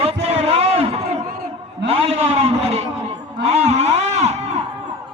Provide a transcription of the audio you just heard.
వచ్చే రౌండ్ నాలుగవ రౌండ్ మరి. ఆహా.